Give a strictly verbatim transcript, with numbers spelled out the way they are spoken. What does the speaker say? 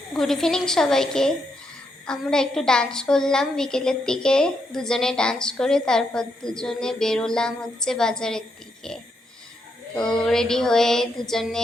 Good evening সবাইকে। আমরা একটু ডান্স করলাম বিকেলের দিকে, দুজনে ডান্স করে তারপর দুজনে বেরোলাম হচ্ছে বাজারের দিকে। তো রেডি হয়ে দুজনে।